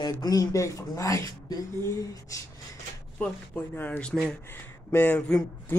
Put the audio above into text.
Green Bay for life, bitch. Fuck the 49ers, man. Man, Green